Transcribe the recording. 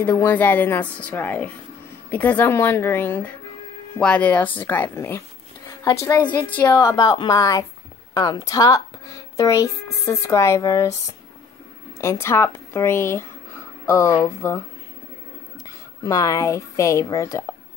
The ones that did not subscribe, because I'm wondering why they don't subscribe to me. How today's video about my top 3 subscribers and top 3 of my favorite.